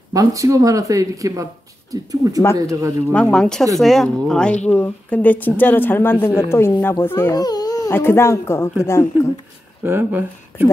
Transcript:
망치고 말아서 이렇게 막 쭈글쭈글해져가지고 막 망쳤어요? 찢어지고. 아이고, 근데 진짜로 잘 만든 거 또 있나 보세요. 아, 그 다음 거, 그 다음 거. 어, 뭐.